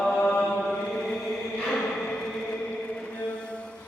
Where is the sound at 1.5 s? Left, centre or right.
Centre.